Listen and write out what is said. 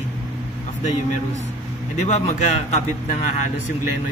Of the humerus. Eh, di ba magkakabit na nga halos yung glenoid?